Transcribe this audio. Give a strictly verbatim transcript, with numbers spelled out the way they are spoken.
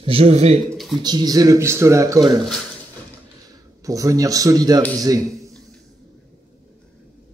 Je vais utiliser le pistolet à colle pour venir solidariser.